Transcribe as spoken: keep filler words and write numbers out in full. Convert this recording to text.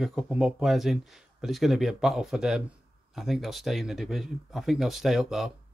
A couple more players in, but it's going to be a battle for them. I think they'll stay in the division. I think they'll stay up though.